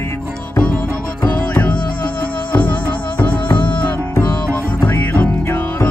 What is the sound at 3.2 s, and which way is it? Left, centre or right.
Music, left.